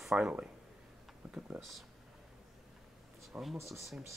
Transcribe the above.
Finally, look at this. It's almost the same.